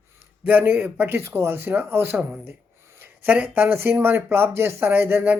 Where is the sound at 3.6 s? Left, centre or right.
Right.